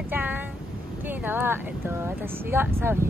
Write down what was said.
じゃん。キーナは、私がサーフィン。